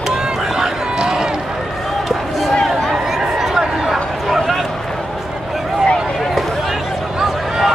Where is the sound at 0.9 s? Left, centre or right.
Centre.